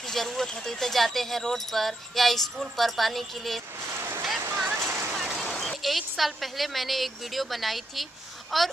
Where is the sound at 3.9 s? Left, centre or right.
Right.